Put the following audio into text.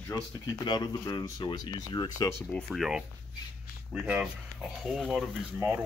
Just to keep it out of the bin so it's easier accessible for y'all. We have a whole lot of these model